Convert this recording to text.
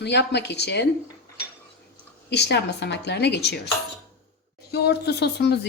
Yapmak için işlem basamaklarına geçiyoruz. Yoğurtlu sosumuz